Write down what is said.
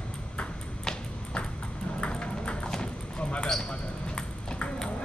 Oh, my bad, my bad.